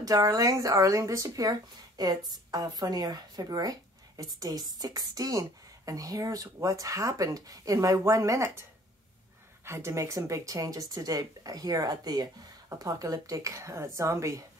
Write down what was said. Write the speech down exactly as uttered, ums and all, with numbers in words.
Darlings, Arlene Bishop here. It's a funnier February. It's day sixteen, and here's what's happened in my one minute. Had to make some big changes today here at the apocalyptic uh, zombie.